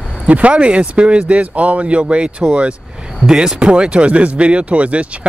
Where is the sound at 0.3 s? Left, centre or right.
Right.